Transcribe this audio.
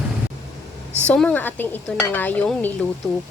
So mga ating, ito na nga yung niluto.